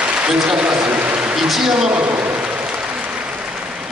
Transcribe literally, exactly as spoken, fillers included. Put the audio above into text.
ぶつかります一山本。